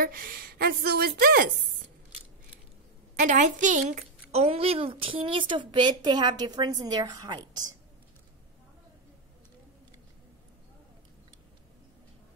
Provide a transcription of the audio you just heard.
And so is this. And I think only the teeniest of bit they have difference in their height.